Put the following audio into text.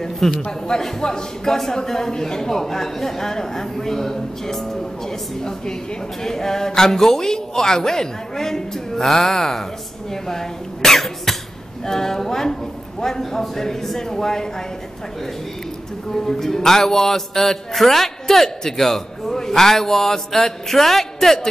But you watch Because of the movie at home. No, I'm going GS2, GSC. Okay. Okay. I'm going or I went? I went to GSC nearby. One of the reason why I attracted to go to I was attracted to go. I was attracted to